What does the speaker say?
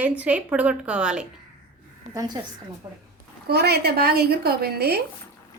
వేయించి పొడిగొట్టుకోవాలి. దంచేసుకున్న పొడి. కూర అయితే బాగా ఎగురుకోపోయింది.